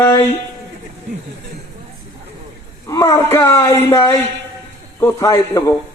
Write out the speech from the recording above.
নাই, মার্কাই নাই, কোথায় দেব?